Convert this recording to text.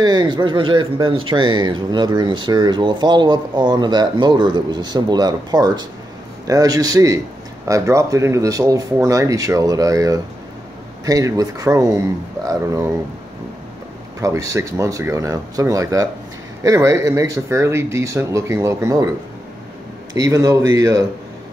Benjamin J from Ben's Trains with another in the series. Well, a follow-up on that motor that was assembled out of parts. As you see, I've dropped it into this old 490 shell that I painted with chrome, I don't know, probably 6 months ago now, something like that. Anyway, it makes a fairly decent looking locomotive. Even though the